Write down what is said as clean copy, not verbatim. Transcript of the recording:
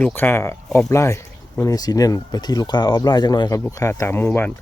ลูกค้าออฟไลน์วันนี้สิเน้นไปที่ลูกค้าออฟไลน์จักหน่อยครับลูกค้าตามหมู่บ้าน